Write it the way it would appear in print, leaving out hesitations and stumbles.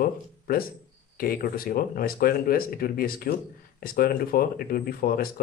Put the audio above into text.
Plus k equal to 0. Now s square into s, it will be s cube, s square into 4, it will be 4s square.